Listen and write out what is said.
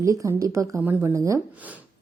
கண்டிப்பாக கமெண்ட் பண்ணுங்கள்.